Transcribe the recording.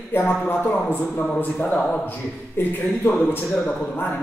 e ha maturato la morosità da oggi e il credito lo devo cedere dopodomani.